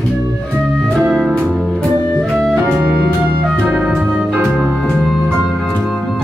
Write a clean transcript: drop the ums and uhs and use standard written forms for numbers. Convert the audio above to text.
(no speech)